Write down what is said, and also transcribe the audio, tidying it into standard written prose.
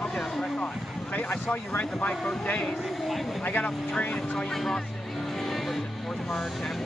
Okay, that's what I thought. I saw you ride the bike both days. I got off the train and saw you crossing, what is it, Fourth Park.